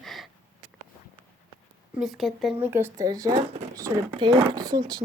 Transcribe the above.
Misketlerimi göstereceğim. Şöyle peynir kutusunun içinde.